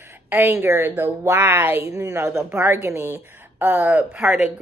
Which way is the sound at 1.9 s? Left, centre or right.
Right.